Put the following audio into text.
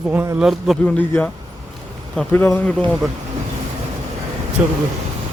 പോകണം, എല്ലായിടത്തും തപ്പിക്കൊണ്ടിരിക്കുക. തപ്പിയിട്ട് അവിടെ കിട്ടുമോ നോട്ടെ. ചെറുത്.